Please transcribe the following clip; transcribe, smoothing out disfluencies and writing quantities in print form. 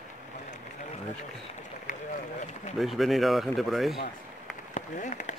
¿Veis venir a la gente por ahí?